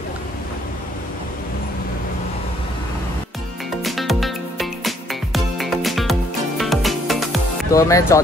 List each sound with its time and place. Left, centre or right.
3.8 s music: centre
7.7 s speech: centre